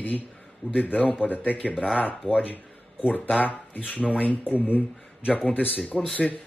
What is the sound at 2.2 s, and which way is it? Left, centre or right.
Speech, right.